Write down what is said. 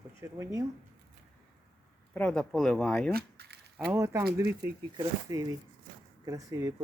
Почервонів. Правда, поливаю. А от там, дивіться, які красиві, красиві.